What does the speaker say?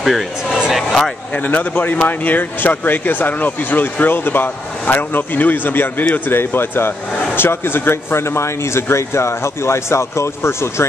Experience. Exactly. All right, and another buddy of mine here, Chuck Rakas. I don't know if he's really thrilled about, I don't know if he knew he was going to be on video today, but Chuck is a great friend of mine. He's a great healthy lifestyle coach, personal trainer.